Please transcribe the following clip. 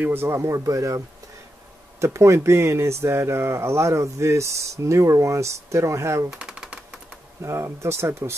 It was a lot more, but the point being is that a lot of these newer ones, they don't have those type of